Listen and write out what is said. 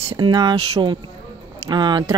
Нашу